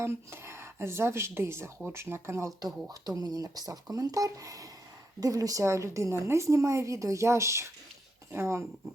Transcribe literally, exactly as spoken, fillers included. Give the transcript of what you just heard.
Завжди заходжу на канал того, хто мені написав коментар. Дивлюся, людина не знімає відео. Я ж е,